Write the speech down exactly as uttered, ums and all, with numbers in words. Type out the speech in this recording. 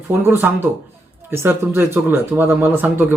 Phone करून सांगतो की सर, तुमचं हे चुकलं. तुम्हाला मला सांगतो की.